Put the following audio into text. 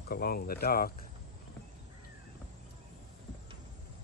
Along the dock.